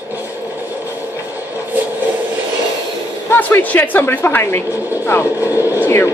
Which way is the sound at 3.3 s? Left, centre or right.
Left.